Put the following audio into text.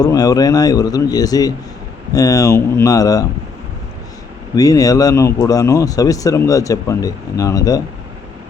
పూర్వం ఎవరైనా ఈ వ్రతం చేసి ఉన్నారా? వీని ఎలానో కూడాను సవిస్తరంగా చెప్పండి అని అనగా.